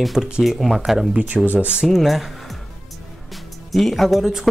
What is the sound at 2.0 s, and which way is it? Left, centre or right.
Speech, centre.